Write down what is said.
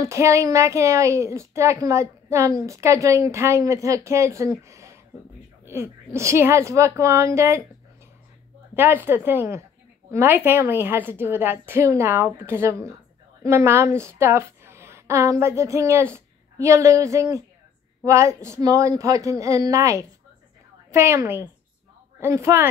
Kayleigh McEnany is talking about scheduling time with her kids, and she has work around it. That's the thing. My family has to do that too now because of my mom's stuff. But the thing is, you're losing what's more important in life. Family and fun.